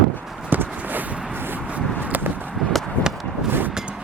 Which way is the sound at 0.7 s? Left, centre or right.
Right.